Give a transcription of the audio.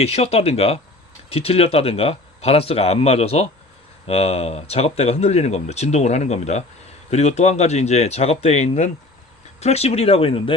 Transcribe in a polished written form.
휘었다든가 뒤틀렸다든가 바란스가 안 맞아서 작업대가 흔들리는 겁니다. 진동을 하는 겁니다. 그리고 또 한 가지 이제 작업대에 있는 flexible이라고 있는데.